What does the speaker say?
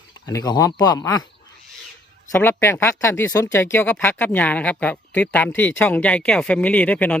อันนี้ก็หอมป้อมอ่ะ สำหรับแปลงผักท่านที่สนใจเกี่ยวกับผักกับหญ้านะครับก็ติดตามที่ช่องยายแก้วแฟมิลี่ได้พี่น้อง